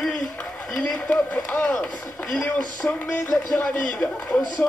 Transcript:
Lui, il est top 1. Il est au sommet de la pyramide. Au sommet.